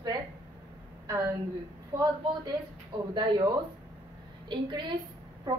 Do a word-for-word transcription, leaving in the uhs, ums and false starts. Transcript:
And forward voltage of diodes, increase.